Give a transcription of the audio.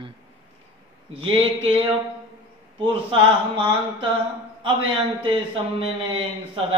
ये के पुरुषाः मान्तः अभयन्ते संयमेन सदा।